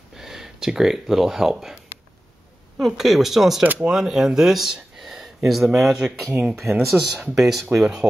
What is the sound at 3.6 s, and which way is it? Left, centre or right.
Speech, right.